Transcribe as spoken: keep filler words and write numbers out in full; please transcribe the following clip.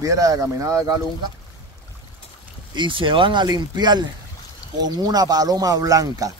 Piedra de caminada de Calunga y se van a limpiar con una paloma blanca.